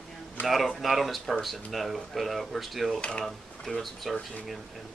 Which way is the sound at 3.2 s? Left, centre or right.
Centre.